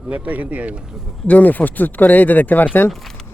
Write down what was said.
জমি প্রস্তুত করে এই দেখতে পাচ্ছেন।